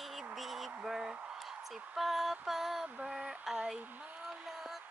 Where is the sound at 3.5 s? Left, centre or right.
Centre.